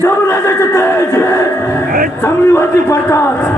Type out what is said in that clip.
यमराजाचे तेज जमिनीवरती पडतात.